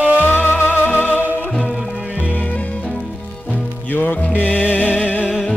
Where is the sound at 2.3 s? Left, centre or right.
Left.